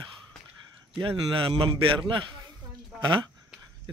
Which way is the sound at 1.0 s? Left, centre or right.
Right.